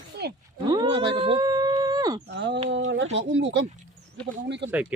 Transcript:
โทรไปก็โทร เอาละ ตัวอุ้มลูกกัน เดี๋ยวมันเอานี่กัน ใส่